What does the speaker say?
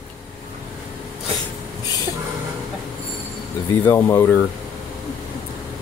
The Vevol motor.